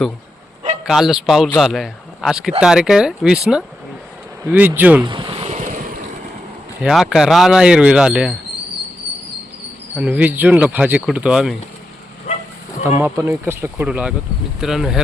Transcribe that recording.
कालच पाऊस झालाय. आज किती तारीख आहे? 20 ना? 20 जून. ह्या का राणा हिरवी झाले आणि 20 जूनला भाजी खुडतो आम्ही. आता मग आपण कसलं खुडू लागत मित्रांनो. ह्या.